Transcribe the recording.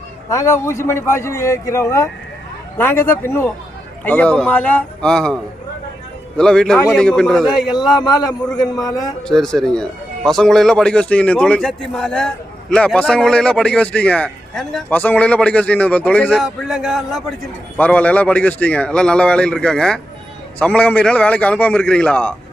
நாங்கள் ஊசி மணி பாசி வைக்கிறவங்க, நாங்கள் தான் பின்னுவோம். ஐயப்பன் மாலை. ஆஹா, இதெல்லாம் வீட்டில் இருக்கும்போது நீங்கள் பின்னுறது. எல்லா மாலை, முருகன் மாலை. சரி சரிங்க. பசங்களையெல்லாம் படிக்க வச்சிட்டீங்க தொழில். சக்தி மாலை. இல்லை, பசங்களையெல்லாம் படிக்க வச்சிட்டீங்க. ஏனுங்க? பசங்களையெல்லாம் படிக்க வச்சிட்டீங்க தொழில். பிள்ளைங்க எல்லாம் படிச்சிருக்கு. பரவாயில்ல, எல்லாம் படிக்க வச்சிட்டீங்க. எல்லாம் நல்ல வேலையில் இருக்காங்க. சம்பளம் கம்மினால வேலைக்கு அனுப்பாமல் இருக்கிறீங்களா?